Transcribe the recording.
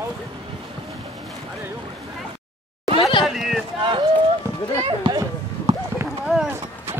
Natalie!